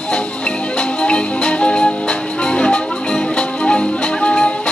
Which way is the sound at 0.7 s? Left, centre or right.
Left.